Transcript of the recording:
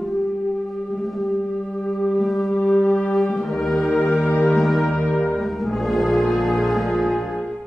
(no speech)